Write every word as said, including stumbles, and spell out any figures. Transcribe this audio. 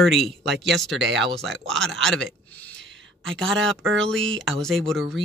Like yesterday, I was like, wow, out of it. I got up early. I was able to read.